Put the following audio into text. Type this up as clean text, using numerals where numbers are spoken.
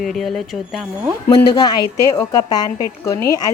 వీడియోలో చూద్దాము. ముందుగా అయితే ఒక ప్యాన్ పెట్టుకొని అది